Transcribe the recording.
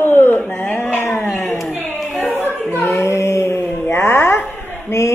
Nah, nih ya. Nih.